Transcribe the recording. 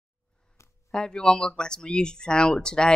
Hey everyone, welcome back to my YouTube channel. Today